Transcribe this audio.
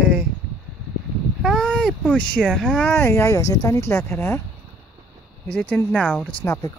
Hi Poesje, hi. Ja, jij zit daar niet lekker, hè? Je zit in het nauw, dat snap ik.